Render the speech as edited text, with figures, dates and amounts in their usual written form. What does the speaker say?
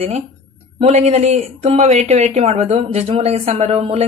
ಮೂಲಂಗಿನಲ್ಲಿ ತುಂಬ variety variety ಮಾಡ್ಬೋದು. ಜಜ್ಜು ಮೂಲಂಗಿ ಸಾಂಬಾರು, ಮೂಲಂಗಿ.